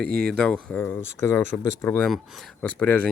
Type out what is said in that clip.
І дав, сказав, що без проблем розпорядження.